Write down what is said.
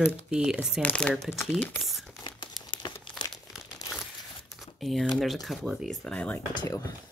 The Essamplaire Petites. And there's a couple of these that I like too.